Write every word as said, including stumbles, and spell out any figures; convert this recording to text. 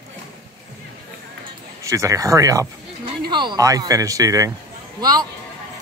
She's like, hurry up. I know. I'm sorry. I finished eating. Well,